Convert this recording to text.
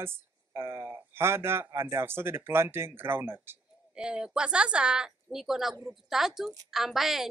Harder and they have started planting groundnut. Kwa sasa niko na group tatu ambaye.